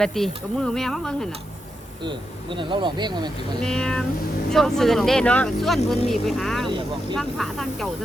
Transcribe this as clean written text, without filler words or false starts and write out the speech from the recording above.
ติ ก็มือแม่มาเบิ่งหั่นล่ะ เออมื้อนั้นเราร้องเพลงมาแม่นติมื้อนั้น แม่น ส่งซื่นเด้เนาะ ส่วนเพิ่นมีไปหาทางพระทางเจ้า